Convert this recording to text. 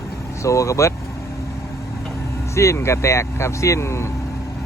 โซ่กระเบิด ซีลก็แตกครับซีล